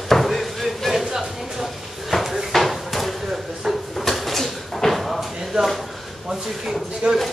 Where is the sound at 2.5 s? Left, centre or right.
Centre.